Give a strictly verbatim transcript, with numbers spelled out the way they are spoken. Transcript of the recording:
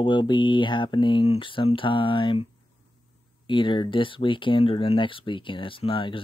Will be happening sometime either this weekend or the next weekend. It's not exactly.